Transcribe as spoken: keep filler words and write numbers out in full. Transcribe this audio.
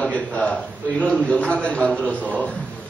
하겠다. 또 이런 영상까지 만들어서.